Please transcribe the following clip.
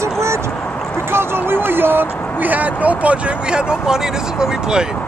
Bridge? Because when we were young, we had no budget, we had no money, and this is where we played.